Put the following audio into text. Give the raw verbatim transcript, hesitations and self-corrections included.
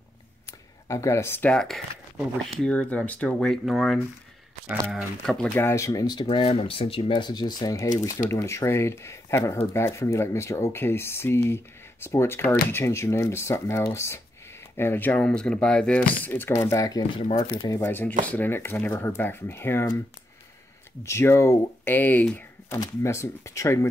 I've got a stack over here that I'm still waiting on. Um, a couple of guys from Instagram, I'm sent you messages saying, hey, we're still doing a trade. Haven't heard back from you, like Mister O K C Sports Cards, you changed your name to something else. And a gentleman was gonna buy this. It's going back into the market if anybody's interested in it, 'cause I never heard back from him. Joe A, I'm messing, trading with.